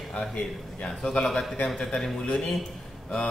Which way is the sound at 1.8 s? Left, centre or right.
Centre.